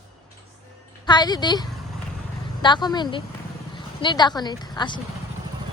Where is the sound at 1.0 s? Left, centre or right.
Centre.